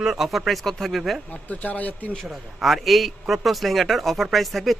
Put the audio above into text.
Offer price কত থাকবে ভাইয়া? মাত্র 4300 টাকা। আর এই ক্রপ টপস লেহেঙ্গাটার অফার প্রাইস থাকবে।